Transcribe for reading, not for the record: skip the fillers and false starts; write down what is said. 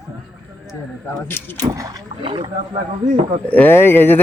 এই যে।